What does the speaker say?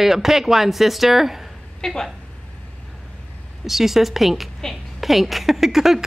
Pick one, sister. Pick one. She says pink. Pink. Pink. Good.